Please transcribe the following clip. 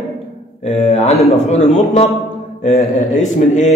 عن المفعول المطلق اسم الايه؟